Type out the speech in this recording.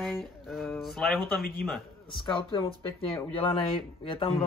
Slyho tam vidíme. Sculpt je moc pěkně udělaný, je tam.